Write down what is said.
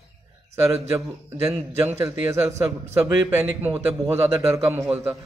Sir जब जंग चलती है सर, सभी पैनिक में होते हैं, बहुत ज़्यादा डर का माहौल था।